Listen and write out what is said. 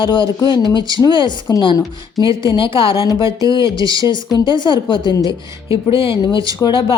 వరకు ఎండుమిర్చిని వేసుకున్నాను. మీరు తినే కారాన్ని బట్టి అడ్జస్ట్ చేసుకుంటే సరిపోతుంది. ఇప్పుడు ఎండుమిర్చి కూడా